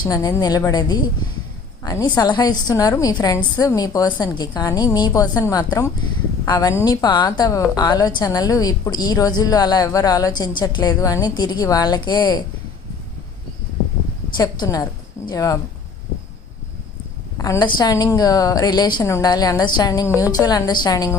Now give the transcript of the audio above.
అనేది నిలబడేది అని సలహా ఇస్తున్నారు మీ ఫ్రెండ్స్ మీ పర్సన్కి. కానీ మీ పర్సన్ మాత్రం అవన్నీ పాత ఆలోచనలు, ఇప్పుడు ఈ రోజుల్లో అలా ఎవరు ఆలోచించట్లేదు అని తిరిగి వాళ్ళకే చెప్తున్నారు జవాబు. అండర్స్టాండింగ్ రిలేషన్ ఉండాలి, understanding, mutual understanding.